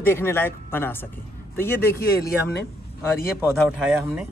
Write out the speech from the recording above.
देखने लायक बना सकें। तो ये देखिए, ये लिया हमने और ये पौधा उठाया हमने।